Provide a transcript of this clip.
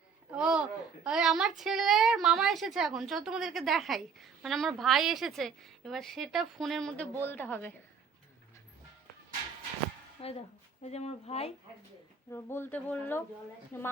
ও ওই আমার ছেলের মামা এসেছে এখন, চল তোমাদেরকে দেখাই। মানে আমার ভাই এসেছে, এবার সেটা ফোনের মধ্যে বলতে হবে। ওই দেখো, ওই যে আমার ভাই বলতে বললো।